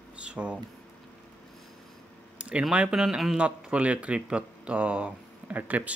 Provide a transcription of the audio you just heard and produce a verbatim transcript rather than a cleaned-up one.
So in my opinion, I'm not really agree about uh, Eclipse.